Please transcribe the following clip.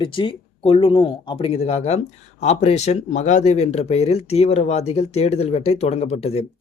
பிடிச்சி கொல்லணும் அப்படிங்கிறதுக்காக ஆபரேஷன் மகாதேவ் என்ற பெயரில் தீவிரவாதிகள் தேடுதல் வேட்டை தொடங்கப்பட்டது.